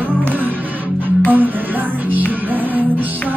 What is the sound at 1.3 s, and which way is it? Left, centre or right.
Music, right.